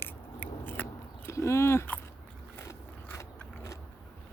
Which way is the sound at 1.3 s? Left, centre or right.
Left.